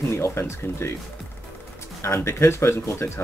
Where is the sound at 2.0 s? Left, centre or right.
Left.